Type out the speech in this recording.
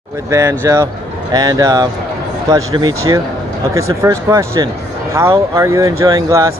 With Banjo, and pleasure to meet you. Okay, so first question, how are you enjoying Glass